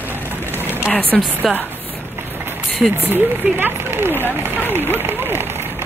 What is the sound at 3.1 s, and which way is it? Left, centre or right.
Speech, right.